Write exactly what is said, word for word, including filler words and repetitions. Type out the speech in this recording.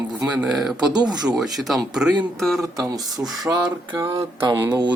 В мене подовжувач, і там принтер, там сушарка, там.